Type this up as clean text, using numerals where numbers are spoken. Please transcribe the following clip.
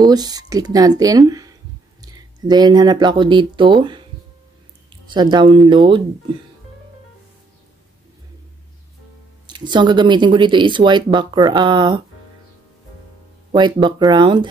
Click natin. Then, hanap lang ako dito sa download. So, ang gagamitin ko dito is white background.